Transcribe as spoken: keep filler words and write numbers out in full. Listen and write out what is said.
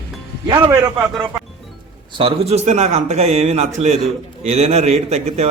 ఎనభై రూపాయలు, ఒక రూపాయి. సరుకు చూస్తే నాకు అంతగా ఏమీ నచ్చలేదు. ఏదైనా రేటు తగ్గితే.